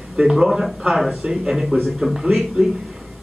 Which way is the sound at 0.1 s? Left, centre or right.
Centre.